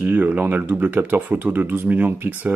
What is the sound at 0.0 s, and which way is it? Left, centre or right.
Speech, right.